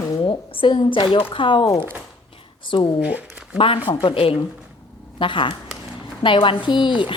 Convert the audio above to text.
ซึ่งจะยกเข้า สู่บ้านของตนเอง นะคะ ในวันที่